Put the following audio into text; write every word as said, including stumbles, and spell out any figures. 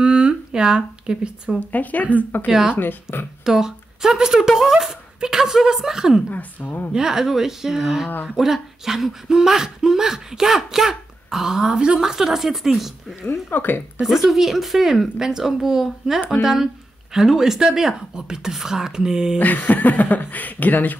Hm, ja, gebe ich zu. Echt jetzt? Okay, Ja. ich nicht. Doch. Sag, bist du doof? Wie kannst du sowas machen? Ach so. Ja, also ich, äh, Ja. Oder, ja, nu, nu mach, nu mach. Ja, ja. Oh, wieso machst du das jetzt nicht? Okay. Das ist so wie im Film, wenn es irgendwo, ne? Und dann, hallo, ist da wer? Oh, bitte frag nicht. Geh da nicht.